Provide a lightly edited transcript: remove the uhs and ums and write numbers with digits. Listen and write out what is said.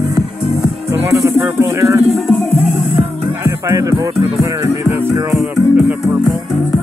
The one in the purple here. If I had to vote for the winner, it'd be this girl in the purple.